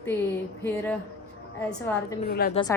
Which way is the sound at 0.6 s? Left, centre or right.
Centre.